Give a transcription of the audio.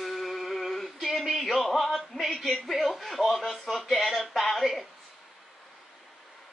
Give me your heart, make it real, or else forget about it.